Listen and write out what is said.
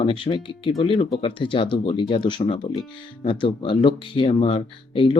অনেক সময় কি বলি, রূপকার্থে জাদু বলি, জাদু সোনা বলি। তো লক্ষ্মী আমার, এই।